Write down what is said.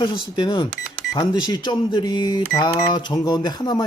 펴셨을 때는 반드시 점들이 다 정가운데 하나만.